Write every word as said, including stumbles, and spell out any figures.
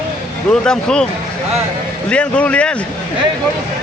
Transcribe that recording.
গরুর দাম খুব। লিয়েন গরু লিয়েন।